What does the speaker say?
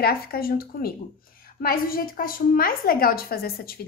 Gráfica junto comigo. Mas o jeito que eu acho mais legal de fazer essa atividade